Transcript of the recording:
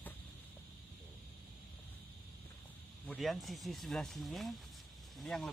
Kemudian sisi sebelah sini, ini yang